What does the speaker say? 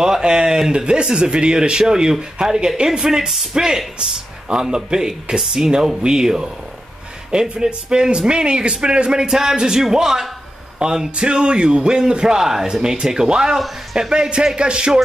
And this is a video to show you how to get infinite spins on the big casino wheel. Infinite spins meaning you can spin it as many times as you want until you win the prize. It may take a while, it may take a short